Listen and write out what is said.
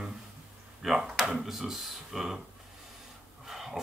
Ja, dann ist es auf